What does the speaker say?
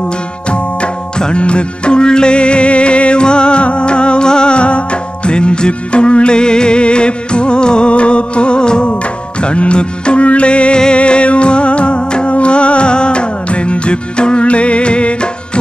கண்ணுக்குள்ளே வா வா, நெஞ்சுக்குள்ளே போ போ. கண்ணுக்குள்ளே வா வா, நெஞ்சுக்குள்ளே.